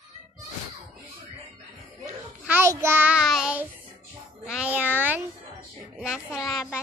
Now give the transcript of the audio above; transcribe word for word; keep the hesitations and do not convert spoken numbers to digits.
Hi guys! Ngayon, nasa labas.